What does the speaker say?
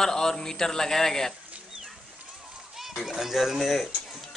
और मीटर लगाया गया। अंजर में।